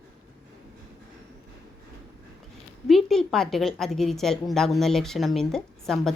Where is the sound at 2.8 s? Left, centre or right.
Centre.